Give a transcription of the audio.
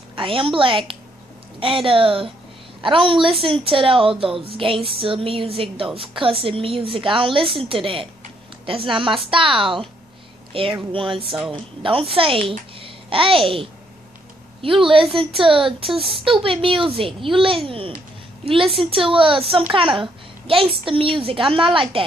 I am black, and I don't listen to all those gangster music, those cussing music. I don't listen to that. That's not my style, everyone. So don't say, hey, you listen to stupid music. You listen to some kind of gangster music. I'm not like that.